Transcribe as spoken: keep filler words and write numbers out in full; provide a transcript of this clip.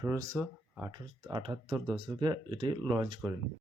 আঠেরোশো আটাত্তর দশকে এটি লঞ্চ করেন।